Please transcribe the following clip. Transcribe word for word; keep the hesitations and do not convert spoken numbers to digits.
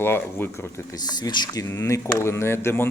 Викрутитись. Свічки ніколи не демонтуйте.